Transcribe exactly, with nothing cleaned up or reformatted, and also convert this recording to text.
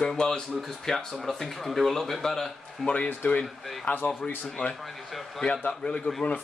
Doing well as Lucas Piazon, but I think he can do a little bit better than what he is doing as of recently. He had that really good run of